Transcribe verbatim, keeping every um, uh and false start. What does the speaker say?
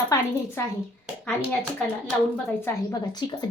पाणी घ्यायचं आहे आणि या चिकाला लावून बघायचं आहे. बघा, चिक.